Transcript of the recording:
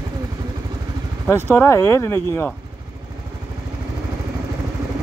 Vai estourar ele, neguinho, ó.